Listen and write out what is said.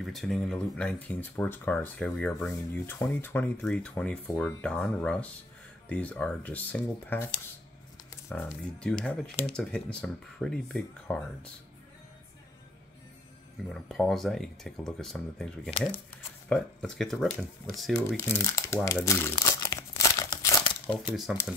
For tuning in to Loop 19 Sports Cards. Today we are bringing you 2023-24 Donruss. These are just single packs. You do have a chance of hitting some pretty big cards. I'm going to pause that. You can take a look at some of the things we can hit. But let's get to ripping. Let's see what we can pull out of these. Hopefully something